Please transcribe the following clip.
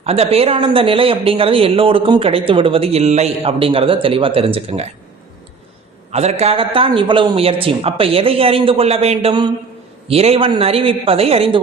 அந்த பேரானந்த நிலை அப்படிங்கிறது எல்லோருக்கும் கிடைத்து விடுவது இல்லை அப்படிங்கிறத தெளிவாக தெரிஞ்சுக்குங்க. அதற்காகத்தான் இவ்வளவு முயற்சியும். அப்ப எதை அறிந்து கொள்ள வேண்டும்? இறைவன் அறிவிப்பதை அறிந்து.